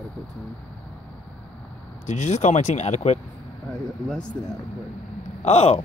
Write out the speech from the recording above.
Adequate team. Did you just call my team adequate? Less than adequate. Oh.